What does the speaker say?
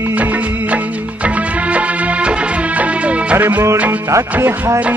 আরে মনটাকে।